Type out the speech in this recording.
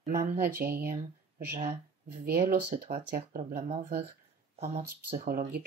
Mam nadzieję, że w wielu sytuacjach problemowych pomoc psychologiczna.